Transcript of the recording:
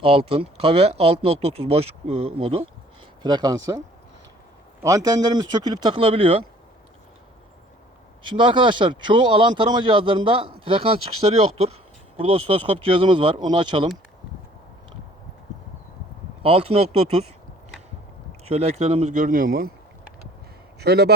Altın. KV 6.30 boş modu frekansı. Antenlerimiz sökülüp takılabiliyor. Şimdi arkadaşlar, çoğu alan tarama cihazlarında frekans çıkışları yoktur. Burada osiloskop cihazımız var. Onu açalım. 6.30. Şöyle ekranımız görünüyor mu? Şöyle.